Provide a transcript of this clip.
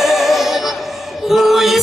Voi.